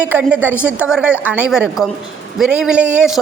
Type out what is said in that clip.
கண்டு தரிசித்தவர்கள் அனைவருக்கும் விரைவிலேயே.